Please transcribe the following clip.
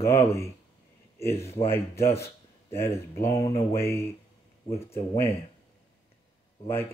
Ungodly is like dust that is blown away with the wind. Like